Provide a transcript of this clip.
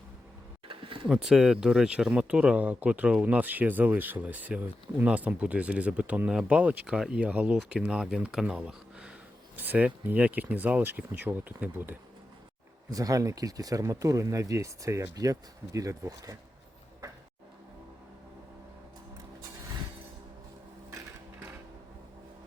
Оце, до речі, арматура, котра у нас ще залишилась. У нас там буде залізобетонна балочка і оголовки на вентканалах. Все, ніяких ні залишків, нічого тут не буде. Загальна кількість арматури на весь цей об'єкт біля 2 тонн.